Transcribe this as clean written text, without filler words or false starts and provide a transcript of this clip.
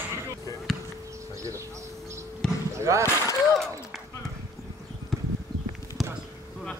Tranquilo. Acá.